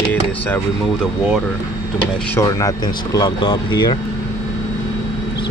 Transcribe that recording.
Did is I removed the water to make sure nothing's clogged up here.